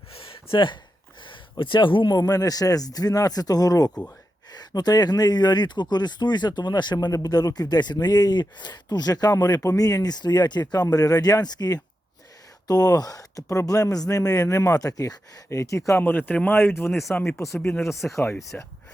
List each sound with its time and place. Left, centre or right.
0.2 s a sound: left
2.1 s speech: left
7.1 s speech: left
16.0 s speech: left
17.9 s speech: centre
18.5 s speech: centre